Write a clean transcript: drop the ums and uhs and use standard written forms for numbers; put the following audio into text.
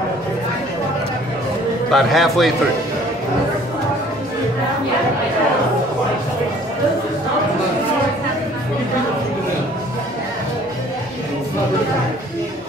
About halfway through.